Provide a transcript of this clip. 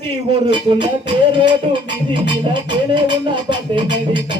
ஒரு குள்ள தேரோடும் வீதியில தேனே உன்ன பார்த்தேனடி.